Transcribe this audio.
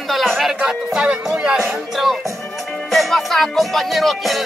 La verga, tú sabes, muy adentro. ¿Qué pasa, compañero? Tiene